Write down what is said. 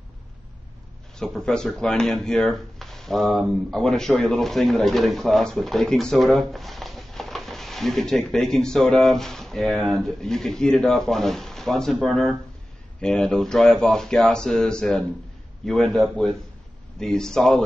So Professor Kleinium here. I want to show you a little thing that I did in class with baking soda. You can take baking soda and you can heat it up on a Bunsen burner and it'll drive off gases and you end up with these